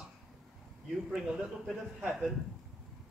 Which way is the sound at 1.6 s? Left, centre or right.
Centre.